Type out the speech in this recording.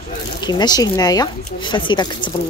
كي ماشي هنايا فاس الا كتب.